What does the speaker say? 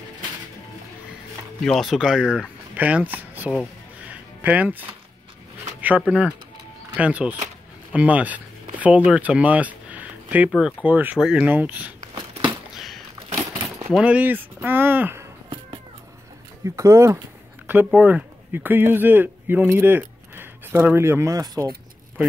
You also got your pens. So pens, sharpener, pencils, a must. Folder, it's a must. Paper, of course, write your notes. One of these, you could. Clipboard, you could use it. You don't need it. It's not really a must, so put